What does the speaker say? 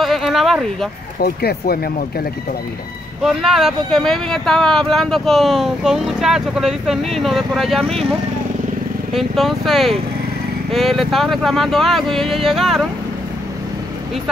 En la barriga. ¿Por qué fue, mi amor, que le quitó la vida? Por nada, porque Melvin estaba hablando con un muchacho que le dicen Nino de por allá mismo. Entonces, le estaba reclamando algo y ellos llegaron. Y